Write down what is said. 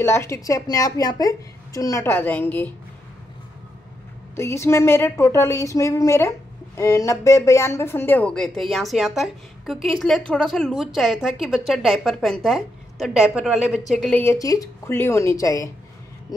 Elastic से अपने आप यहाँ पे चुन्नट आ जाएंगे। तो इसमें मेरे टोटल, इसमें भी मेरे 90-92 फंदे हो गए थे यहाँ से यहाँ तक, क्योंकि इसलिए थोड़ा सा लूज चाहिए था कि बच्चा डायपर पहनता है तो डायपर वाले बच्चे के लिए ये चीज़ खुली होनी चाहिए।